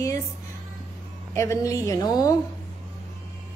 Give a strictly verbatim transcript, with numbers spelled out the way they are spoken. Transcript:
Evenly, you know.